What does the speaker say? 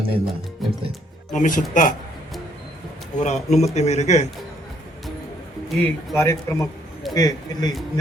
ನೀಡ್ತಾ ಇದ್ದೀನಿ. ನಮಿಸುತ್ತಾ, ಅವರ ಅನುಮತಿ ಮೇರೆಗೆ ಈ ಕಾರ್ಯಕ್ರಮಕ್ಕೆ ಇಲ್ಲಿ.